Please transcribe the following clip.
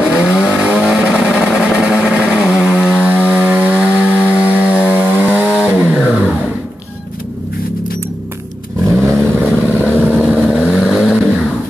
(no speech)